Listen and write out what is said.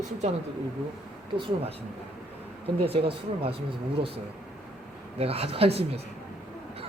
술잔을 들고 또 술을 마시는 거예요. 근데 제가 술을 마시면서 울었어요. 내가 하도 한심해서.